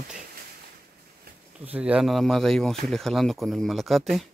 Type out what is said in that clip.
Entonces ya nada más de ahí vamos a irle jalando con el malacate.